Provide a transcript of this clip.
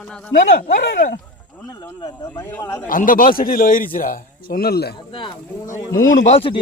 அந்த பால் செட்டியில் ஏறிச்சுடா, சொன்னல. 3 பால் செட்டி.